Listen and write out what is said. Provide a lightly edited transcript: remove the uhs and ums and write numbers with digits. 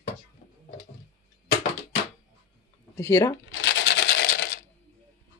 Tifira.